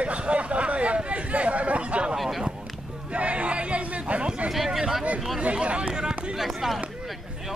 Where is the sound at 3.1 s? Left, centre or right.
Right.